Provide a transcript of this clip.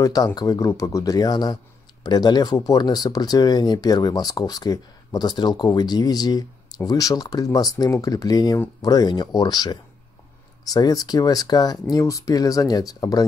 Танковой группы Гудериана, преодолев упорное сопротивление 1-й Московской мотострелковой дивизии, вышел к предмостным укреплениям в районе Орши. Советские войска не успели занять